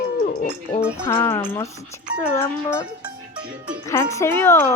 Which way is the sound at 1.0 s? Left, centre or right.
Centre.